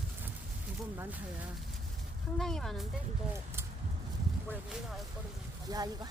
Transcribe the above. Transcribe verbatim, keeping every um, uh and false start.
이건 많다야. 상당히 많은데 이거 올해 누구나 버리는 야, 이거.